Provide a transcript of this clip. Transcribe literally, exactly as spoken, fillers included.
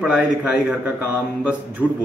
पढ़ाई लिखाई, घर का काम, बस झूठ।